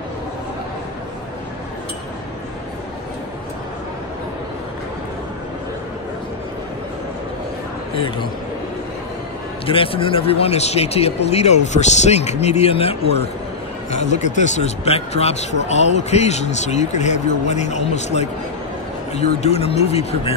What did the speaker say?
There you go. Good afternoon, everyone. It's JT Ippolito for Sync Media Network. Look at this. There's backdrops for all occasions, so you could have your wedding almost like you're doing a movie premiere.